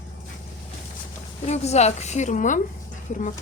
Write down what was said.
Рюкзак фирмы.